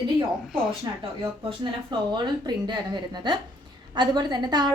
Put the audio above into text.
ഇതിന്റെ yoke portion ആട്ടോ. Yoke portion നല്ല ഫ്ലോറൽ പ്രിന്റ് ആണ് വരുന്നത്. അതുപോലെ തന്നെ താഴെ.